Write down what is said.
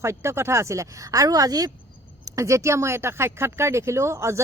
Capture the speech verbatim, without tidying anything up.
সত্য কথা আছিলে। আৰু আজি যেতিয়া মই এটা সাক্ষাৎকাৰ দেখিলোঁ অজয়।